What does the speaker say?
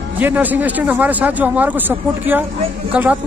ये nursing assistant हमारे साथ जो हमारे को सपोर्ट किया कल रात को।